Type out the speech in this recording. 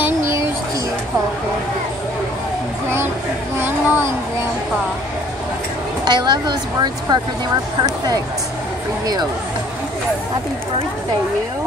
10 years to you, Parker. Grandma and Grandpa. I love those words, Parker. They were perfect for you. Happy birthday, you.